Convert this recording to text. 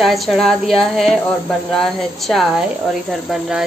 चाय चढ़ा दिया है और बन रहा है चाय, और इधर बन रहा है।